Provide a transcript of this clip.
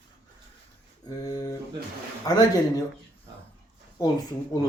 Ana gelini olsun olur.